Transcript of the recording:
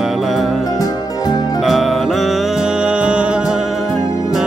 La la la.